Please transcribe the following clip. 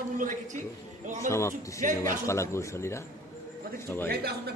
সমাপ্তি সিনেমার কলাকৌশলীরা সবাই।